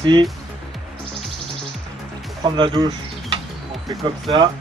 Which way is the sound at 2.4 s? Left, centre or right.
Centre.